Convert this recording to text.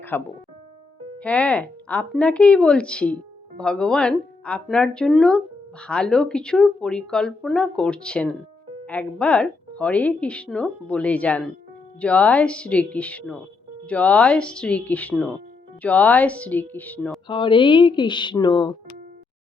দেখাবো। হ্যাঁ, আপনাকেই বলছি, ভগবান আপনার জন্য ভালো কিছুর পরিকল্পনা করছেন। একবার হরে কৃষ্ণ বলে যান। জয় শ্রীকৃষ্ণ, জয় শ্রীকৃষ্ণ, জয় শ্রীকৃষ্ণ, হরে কৃষ্ণ।